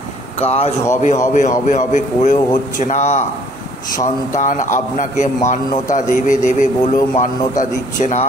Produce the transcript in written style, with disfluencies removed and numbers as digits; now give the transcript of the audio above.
কাজ হবে হবে হবে হবে করেও হচ্ছে না। সন্তান আপনাকে মান্যতা দেবে দেবে বলেও মান্যতা দিচ্ছে না।